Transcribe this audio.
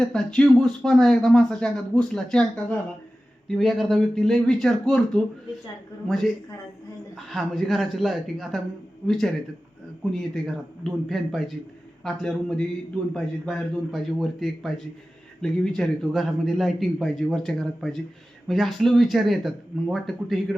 ना चिंगूसपणा एकदा माणसाच्या अंगात घुसला, चांगता झाला की एखादा व्यक्ती लय विचार करतो. विचार करून म्हणजे खराब आहे ना. हा, म्हणजे घराचे लायटिंग आता विचार येतात, कुणी येते घरात, दोन फॅन पाहिजेत, आतल्या रूममध्ये दोन पाहिजेत, बाहेर दोन पाहिजे, वरती एक पाहिजे. लगे विचार येतो, घरामध्ये लायटिंग पाहिजे, वरच्या घरात पाहिजे, म्हणजे असलं विचार येतात. मग वाटतं कुठे इकडं.